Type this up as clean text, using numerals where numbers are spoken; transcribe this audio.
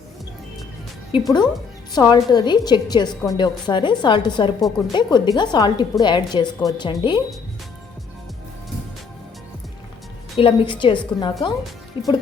ఇప్పుడు సాల్ట్ అది చెక్ చేసుకోండి ఒకసారి. సాల్ట్ సరిపోకుంటే కొద్దిగా సాల్ట్ ఇప్పుడు యాడ్ చేసుకోవచ్చండి. ఇలా మిక్స్ చేసుకున్నాక ఇప్పుడు